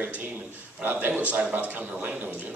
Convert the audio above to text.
Team, but they were excited about to come to Orlando in general.